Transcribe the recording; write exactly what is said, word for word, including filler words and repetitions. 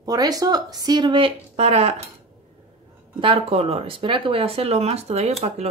Por eso sirve para dar color. Espera que voy a hacerlo más todavía para que lo